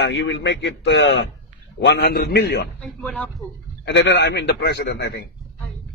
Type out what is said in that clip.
He will make it 100 million. Ay, wala po. And then, I mean the president, I think. Ay.